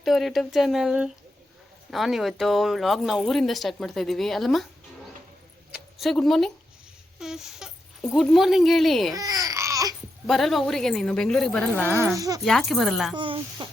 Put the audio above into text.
To YouTube channel. ನಾನು ಇವತ್ತು ವ್ಲಾಗ್ನ ಊರಿಂದ ಸ್ಟಾರ್ಟ್ ಮಾಡ್ತಾ ಇದ್ದೀವಿ ಅಲ್ಲಮ್ಮ? Say good morning, good morning ಹೇಳಿ. ಬರಲ್ವಾ ಊರಿಗೆ ನೀನು? ಬೆಂಗಳೂರಿಗೆ ಬರಲ್ವಾ? ಯಾಕೆ ಬರಲ್ಲ?